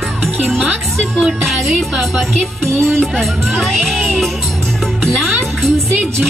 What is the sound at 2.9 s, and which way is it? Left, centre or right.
Speech, centre.